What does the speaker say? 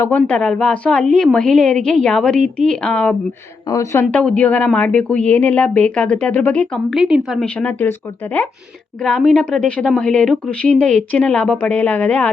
ತಗೊತಾರಲ್ವ, so ಅಲ್ಲಿ ಮಹಿಳೆಯರಿಗೆ ಯಾವ ರೀತಿ ಸ್ವಂತ ಉದ್ಯೋಗನ ಮಾಡಬೇಕು, ಏನೆಲ್ಲ ಬೇಕಾಗುತ್ತೆ, ಅದ್ರ ಬಗ್ಗೆ ಕಂಪ್ಲೀಟ್ ಇನ್ಫಾರ್ಮೇಷನ್ನ ತಿಳಿಸ್ಕೊಡ್ತಾರೆ. ಗ್ರಾಮೀಣ ಪ್ರದೇಶದ ಮಹಿಳೆಯರು ಕೃಷಿಯಿಂದ ಹೆಚ್ಚಿನ ಲಾಭ ಪಡೆಯಲಾಗದೆ.